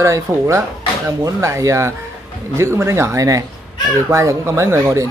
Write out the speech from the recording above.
Đây phụ đó, ta muốn lại giữ mấy đứa nhỏ này nè. Tại vì qua giờ cũng có mấy người gọi điện.